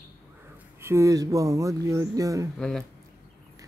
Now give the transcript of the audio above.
Serius banget lihatnya. Mana?